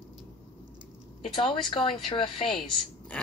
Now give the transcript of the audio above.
It's always going through a phase.